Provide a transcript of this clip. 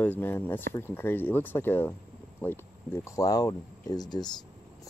Man, that's freaking crazy. It looks like the cloud is just, it's